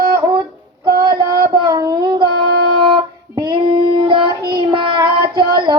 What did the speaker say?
Utkal Banga Vindhya Himachal.